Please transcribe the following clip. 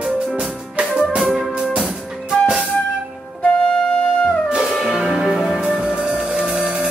(no speech)